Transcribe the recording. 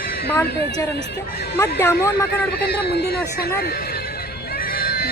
ಭಾಳ ಬೇಜಾರು ಅನಿಸ್ತು. ಮತ್ತು ದ್ಯಾಮವ್ವನ ಮಕ ನೋಡ್ಬೇಕಂದ್ರೆ ಮುಂದಿನ ವರ್ಷನ ರೀ.